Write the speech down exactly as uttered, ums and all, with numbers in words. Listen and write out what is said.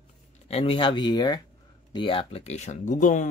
And we have here the application, Google.